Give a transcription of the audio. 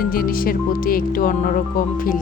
জিনিসের প্রতি একটু অন্যরকম ফিল।